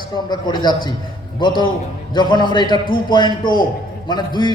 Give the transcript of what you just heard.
আমরা করে যাচ্ছি। গত যখন আমরা এটা 2.0 মানে দুই।